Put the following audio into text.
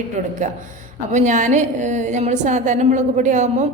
ഇട്ട് കൊടുക്കുക. അപ്പോൾ നമ്മൾ സാധാരണ മുളക് പൊടി ആകുമ്പം.